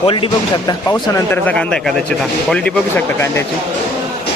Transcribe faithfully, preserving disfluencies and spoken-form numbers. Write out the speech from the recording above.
Quality बघू शकता. पावसानंतरचा कांदा आहे कदाचित हा. क्वालिटी बघू शकता कांद्याची.